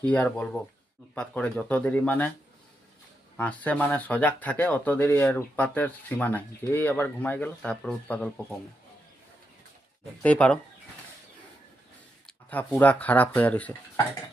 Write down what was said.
কি আর বলবো, উৎপাত করে যত দেরি মানে আসছে মানে সজাগ থাকে অত দেরি এর উৎপাতের সীমা নাই। যেই আবার ঘুমাই গেল তারপরে উৎপাত অল্প কমে। দেখতেই পারো মাথা পুরা খারাপ হয়ে রয়েছে।